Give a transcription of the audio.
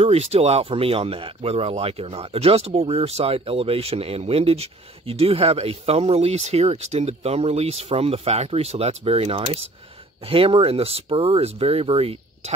Jury's still out for me on that, whether I like it or not. Adjustable rear sight elevation and windage. You do have a thumb release here, extended thumb release from the factory, so that's very nice. The hammer and the spur is very, very